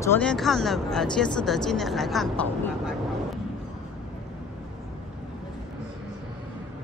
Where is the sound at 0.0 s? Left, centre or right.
Centre.